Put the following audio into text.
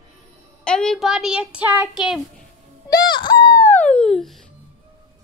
Everybody attack him! No!